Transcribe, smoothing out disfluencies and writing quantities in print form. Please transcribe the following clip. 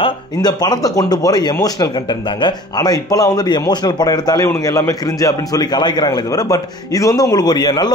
இந்த படத்தை கொண்டு போற எமோஷனல் கண்டென்ட் தாங்க. ஆனா இப்பெல்லாம் வந்துட்டு எமோஷனல் படம் எடுத்தாலே உனக்கு எல்லாமே கிரிஞ்சு அப்படின்னு சொல்லி கலாய்க்கிறாங்களே தவிர, பட் இது வந்து உங்களுக்கு ஒரு நல்ல